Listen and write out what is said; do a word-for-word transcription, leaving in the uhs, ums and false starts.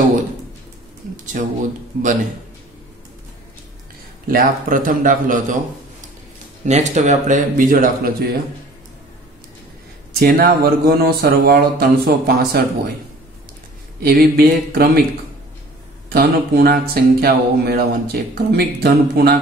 ચૌદ ચૌદ બને. એટલે આ પ્રથમ દાખલો હતો. નેક્સ્ટ હવે આપણે બીજો દાખલો જોઈએ. જેના વર્ગોનો સરવાળો ત્રણસો પાસઠ હોય એવી બે ક્રમિક ધન પૂર્ણાંક સંખ્યાઓ મેળવવાની છે. ક્રમિક ધન પૂર્ણાંક.